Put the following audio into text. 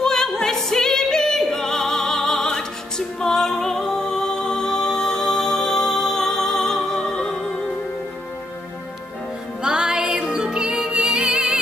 Will I see beyond tomorrow? By looking